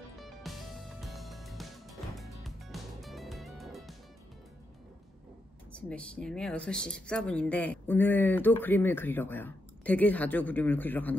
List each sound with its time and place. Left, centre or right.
0.2 s music: centre
5.7 s speech: centre